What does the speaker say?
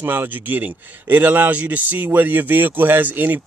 Mileage you're getting. It allows you to see whether your vehicle has any